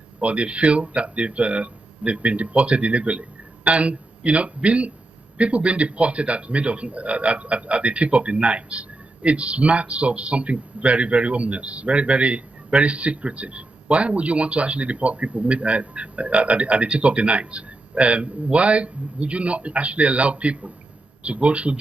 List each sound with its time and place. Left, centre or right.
0.2 s a man's voice: right